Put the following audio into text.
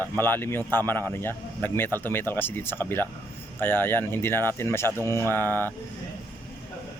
Malalim yung tama ng ano niya. Nag metal to metal kasi dito sa kabila. Kaya yan, hindi na natin masyadong